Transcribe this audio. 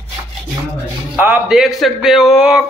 आप देख सकते हो।